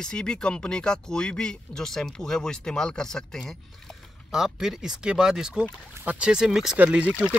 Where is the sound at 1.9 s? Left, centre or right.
Centre.